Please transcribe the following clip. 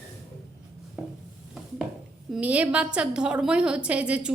মেয়ে বাচ্চার ধর্মই হচ্ছে যে।